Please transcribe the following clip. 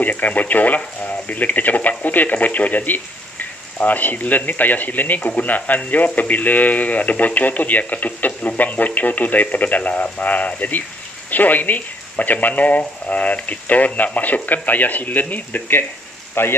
Dia akan bocor lah. Bila kita cabut paku tu, dia akan bocor. Jadi sealant ni, tayar sealant ni kegunaan dia apabila ada bocor tu, dia akan tutup lubang bocor tu daripada dalam. Jadi so hari ni macam mana kita nak masukkan tayar sealant ni dekat tayar.